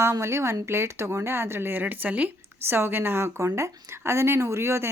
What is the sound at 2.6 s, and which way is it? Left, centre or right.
Speech, right.